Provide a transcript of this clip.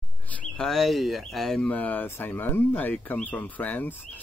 Hi, I'm Simon. I come from France.